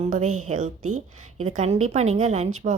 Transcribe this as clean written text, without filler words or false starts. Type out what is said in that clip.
ரொம்பவே ஹெல்த்தி. இது கண்டிப்பாக நீங்கள் லஞ்ச் பாக்ஸ்.